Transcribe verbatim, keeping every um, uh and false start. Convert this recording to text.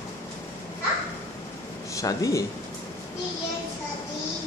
शादी।